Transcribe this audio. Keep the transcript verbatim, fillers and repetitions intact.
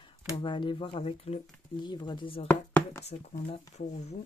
On va aller voir avec le livre des oracles ce qu'on a pour vous.